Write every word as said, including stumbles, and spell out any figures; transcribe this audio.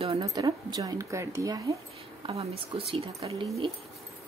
दोनों तरफ ज्वाइन कर दिया है। अब हम इसको सीधा कर लेंगे।